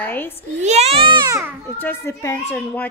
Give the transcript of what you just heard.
Yeah! So it just depends on what